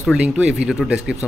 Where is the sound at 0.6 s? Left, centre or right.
Centre.